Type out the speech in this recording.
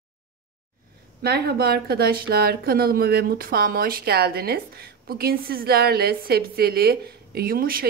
Merhaba arkadaşlar, kanalıma ve mutfağıma hoş geldiniz. Bugün sizlerle sebzeli yumuşacık